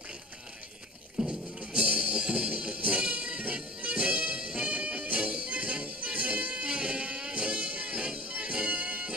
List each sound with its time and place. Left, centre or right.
1.2 s music: centre
1.9 s music: right
4.8 s music: right
5.1 s music: right
8.7 s music: right